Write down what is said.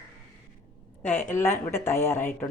എല്ലാം ഇവിടെ തയ്യാറായിട്ടുണ്ട്.